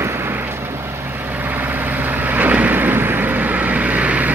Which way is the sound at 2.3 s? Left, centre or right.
Right.